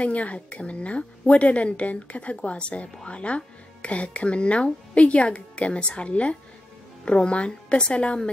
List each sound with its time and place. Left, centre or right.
0.0 s a woman's voice: left